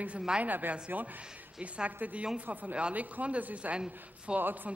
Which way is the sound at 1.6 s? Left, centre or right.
Right.